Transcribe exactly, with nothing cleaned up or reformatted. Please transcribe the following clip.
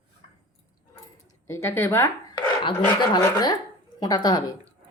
এইটাকে এবার আগুনেতে ভালো করে ফোটাতে হবে।